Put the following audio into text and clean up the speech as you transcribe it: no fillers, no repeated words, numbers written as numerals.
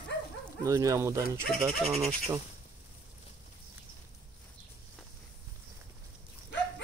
Noi nu i-am udat niciodată anul ăsta.